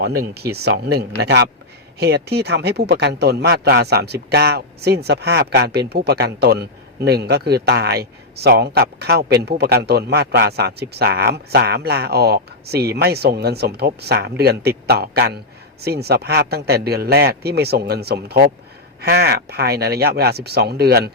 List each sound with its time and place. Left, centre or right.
0.0 s speech: right